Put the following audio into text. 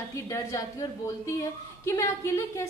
डर जाती है और बोलती है कि मैं अकेले कैसे।